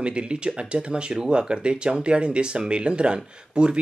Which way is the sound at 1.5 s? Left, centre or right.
Right.